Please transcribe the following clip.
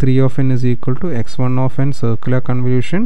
3 of n is equal to x1 of n circular convolution.